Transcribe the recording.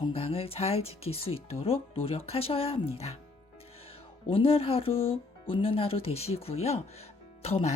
건강을 잘 지킬 수 있도록 노력하셔야 합니다. 오늘 하루 웃는 하루 되시고요. 더